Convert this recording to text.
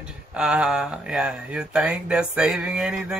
Yeah, you think they're saving anything?